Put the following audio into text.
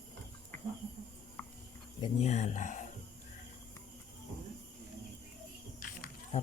Ganyan.